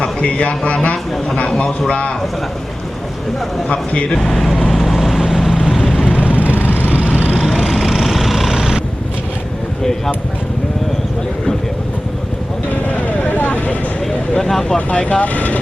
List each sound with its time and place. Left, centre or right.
0.0 s a man's voice: left
3.7 s a man's voice: left
4.2 s speech: centre
4.7 s vehicle: centre
6.1 s vehicle: right
7.1 s vehicle: left
7.7 s vehicle: centre
13.1 s vehicle: left
14.3 s speech: centre
14.9 s a man's voice: left
15.2 s speech: left